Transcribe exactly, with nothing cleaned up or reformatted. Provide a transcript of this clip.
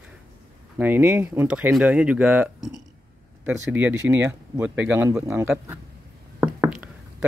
Nah, ini untuk handle-nya juga tersedia di sini ya, buat pegangan buat ngangkat.